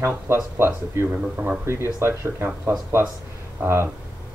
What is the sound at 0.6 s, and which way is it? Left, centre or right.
Speech, right.